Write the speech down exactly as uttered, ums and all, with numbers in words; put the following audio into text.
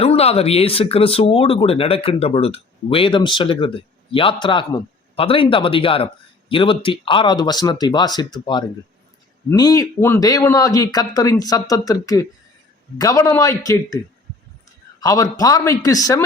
அருள்நாதர் இயேசு கிறிஸ்துவோடு கூட நடக்கின்ற பொழுது வேதம் சொல்லுகிறது. யாத்திராகமம் பதினைந்தாம் அதிகாரம் இருபத்தி ஆறாவது வசனத்தை வாசித்து பாருங்கள். நீ உன் தேவனாகிய கர்த்தரின் சத்தத்திற்கு கவனமாய் கேட்டு அவர் பார்வைக்கு செம்மை.